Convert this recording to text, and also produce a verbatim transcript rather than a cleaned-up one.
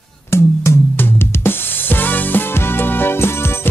(no speech)